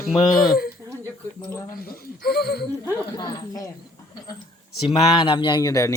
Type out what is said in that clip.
มือ สิมานำยังอยู่เดี๋ยวนี้